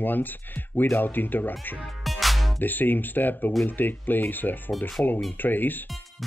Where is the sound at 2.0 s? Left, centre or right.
Centre.